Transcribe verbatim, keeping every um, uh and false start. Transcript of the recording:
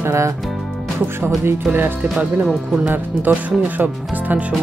আপনারা খুব সহজেই চলে আসতে পারবেন এবং খুলনার দর্শনীয় সব স্থানসমূহ।